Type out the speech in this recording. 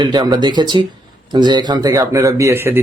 আমরা দেখেছি যে এখান থেকে আপনারা বিয়ে শাদী।